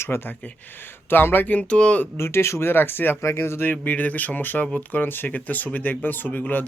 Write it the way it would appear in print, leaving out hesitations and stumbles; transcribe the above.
করে থাকে। তো আমরা কিন্তু দুইটাই সুবিধা রাখছি। আপনারা কিন্তু যদি ভিডিও দেখতে সমস্যা বোধ করেন সেক্ষেত্রে ছবি দেখবেন, ছবিগুলো।